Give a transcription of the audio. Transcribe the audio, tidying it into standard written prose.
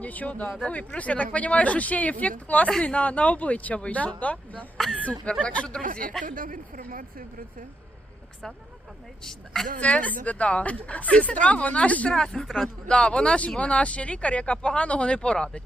Нічого, да. Ну і плюс, я так розумію, що ще й ефект класний на обличчя вийшов, да? Да. Супер. Так що, друзі, Хто дав інформацію про це? Оксана Наконечна. Це да. Сестра, вона ж Сестра, сестра. Да, вона ще лікар, яка поганого не порадить.